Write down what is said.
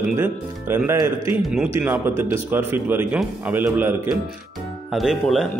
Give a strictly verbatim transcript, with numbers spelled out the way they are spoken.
இருந்து ரெண்டாயிரத்தி நூற்றி நாற்பத்தெட்டு ஸ்கொயர் ஃபீட் வரைக்கும் அவைலபிளாக இருக்குது. அதே போல்.